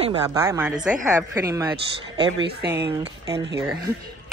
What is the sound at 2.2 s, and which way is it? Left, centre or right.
Speech, right.